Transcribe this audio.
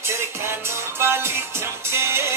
तेरे कानों वाली चमके।